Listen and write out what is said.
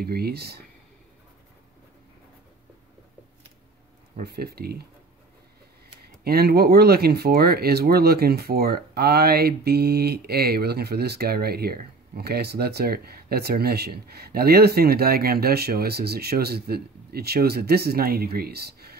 Degrees, or 50. And what we're looking for is we're looking for IBA. We're looking for this guy right here. Okay, so that's our mission. Now the other thing the diagram does show us is it shows that this is 90 degrees.